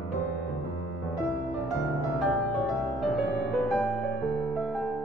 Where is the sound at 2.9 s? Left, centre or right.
Centre.